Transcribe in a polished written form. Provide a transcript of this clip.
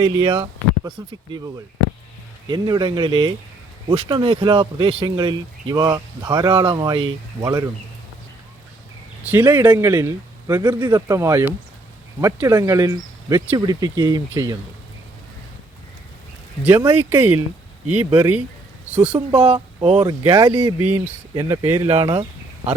Australia, Pacific ദ്വീപുകൾ എന്നിവിടങ്ങളിലെ ഉഷ്ണമേഖലാ പ്രദേശങ്ങളിൽ ഇവ ധാരാളമായി വളരുന്നു. ചിലയിടങ്ങളിൽ പ്രകൃതിദത്തമായും മറ്റിടങ്ങളിൽ വെച്ചുപിടിപ്പിക്കുകയും ചെയ്യുന്നു. ജമൈക്കയിൽ ഈ berry susumba or galley beans എന്ന പേരിലാണ്.